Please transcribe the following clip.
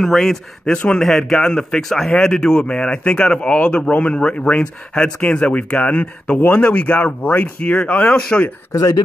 Reigns, this one had gotten the fix. I had to do it, man. I think out of all the Roman Reigns headscans that we've gotten, the one that we got right here, and I'll show you, because I did